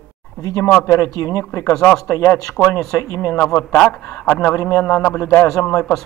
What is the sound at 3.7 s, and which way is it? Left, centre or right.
Speech, centre.